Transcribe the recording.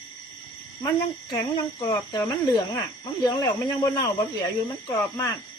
มันยังแข็งยังกรอบแต่มันเหลืองอ่ะ มันเหลืองแล้วมันยังบ่เน่าบ่เสียอยู่มันกรอบมาก